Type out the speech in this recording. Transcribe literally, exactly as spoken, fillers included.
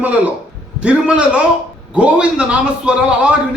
తిరుమలలో తిరుమలలో గోవింద నామస్వరాలు అలాగే.